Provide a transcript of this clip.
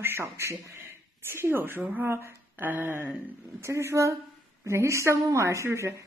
少吃。其实有时候，就是说人生嘛，是不是？